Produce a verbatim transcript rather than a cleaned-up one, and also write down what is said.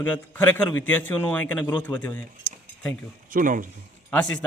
ખરેખર વિદ્યાર્થીઓનો અહીં કને ગ્રોથ વધ્યો છે. Thank you. શું નામ છે? આશીષ.